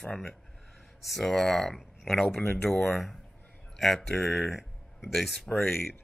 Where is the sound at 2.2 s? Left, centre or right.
Centre.